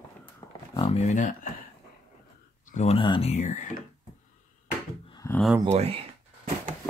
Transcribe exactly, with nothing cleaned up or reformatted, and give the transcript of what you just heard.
Oh, maybe not. What's going on here? Oh boy.